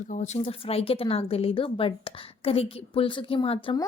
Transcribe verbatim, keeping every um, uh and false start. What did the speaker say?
కావచ్చు. ఇంకా ఫ్రైకి అయితే నాకు తెలీదు, బట్ కర్రీకి, పులుసుకి మాత్రము.